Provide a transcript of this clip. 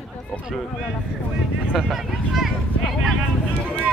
Hors-jeu.